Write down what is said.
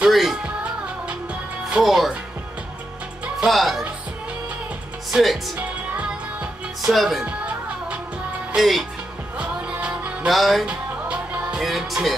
3, 4, 5, 6, 7, 8, 9, and 10.